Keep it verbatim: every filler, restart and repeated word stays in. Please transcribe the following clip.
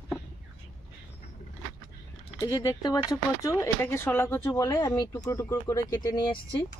এই যে দেখতে পাচ্ছ কচু, এটাকে শলা কচু বলে। আমি টুকরো টুকরো করে কেটে নিয়ে এসেছি।